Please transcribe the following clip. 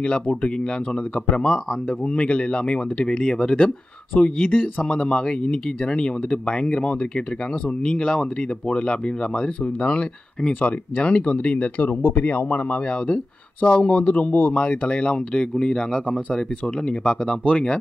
நீங்களாக போட்டிருக்கீங்களான்னு சொன்னதுக்கப்புறமா அந்த உண்மைகள் எல்லாமே வந்துட்டு வெளியே வருது. ஸோ இது சம்மந்தமாக இன்றைக்கி ஜனனியை வந்துட்டு பயங்கரமாக வந்துட்டு கேட்டிருக்காங்க. ஸோ நீங்களாக வந்துட்டு இதை போடலை அப்படின்ற மாதிரி. ஸோ ஜனனிக்கு வந்துட்டு இந்த இடத்துல ரொம்ப பெரிய அவமானமாகவே ஆகுது. ஸோ அவங்க வந்து ரொம்ப ஒரு மாதிரி தலையெல்லாம் வந்துட்டு குனிகிறாங்க. கமல் சார் எபிசோடில் நீங்கள் பார்க்க தான் போகிறீங்க.